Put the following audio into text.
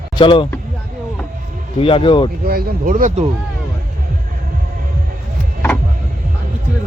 চলো, তুই আগে ওঠ। একজন ধরবে তো।